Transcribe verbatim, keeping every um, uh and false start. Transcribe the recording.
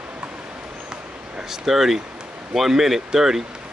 That's thirty. One minute, thirty.